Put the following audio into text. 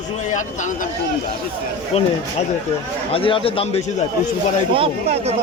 কোনে হাজিরহাটে? হাজিরহাটের দাম বেশি যায়, পশুপাড়ায় একটু কম।